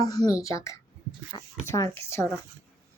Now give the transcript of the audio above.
Olmayacak. Sonraki soru.